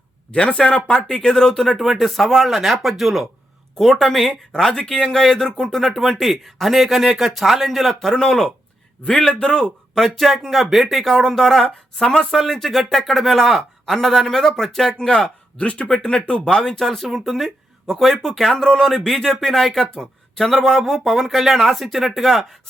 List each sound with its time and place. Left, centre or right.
0.3 s speech: left
1.6 s speech: centre
3.8 s speech: centre
4.5 s speech: centre
9.4 s speech: left
9.9 s speech: centre
14.9 s speech: centre
15.6 s speech: left; by 19.9 s centre
20.0 s a sound: centre
20.5 s speech: centre